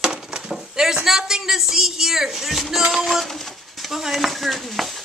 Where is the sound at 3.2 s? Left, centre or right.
Centre.